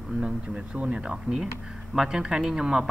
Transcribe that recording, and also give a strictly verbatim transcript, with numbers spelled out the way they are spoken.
និងជំរាបសួរអ្នកទាំងអស់គ្នា។បាទអញ្ចឹងថ្ងៃនេះខ្ញុំមក។